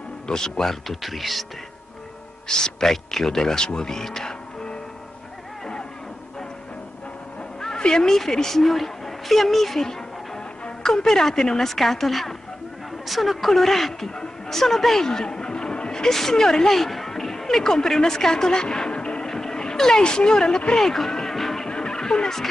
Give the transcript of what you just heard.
Lo sguardo triste, specchio della sua vita. Fiammiferi, signori, fiammiferi. Comperatene una scatola. Sono colorati, sono belli. Signore, lei ne compri una scatola? Lei, signora, la prego. Una scatola.